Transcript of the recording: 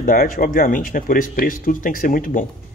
Obviamente, né, por esse preço tudo tem que ser muito bom.